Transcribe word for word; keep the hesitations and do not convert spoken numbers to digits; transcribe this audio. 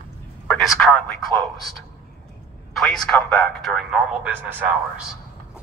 Is currently closed. Please come back during normal business hours.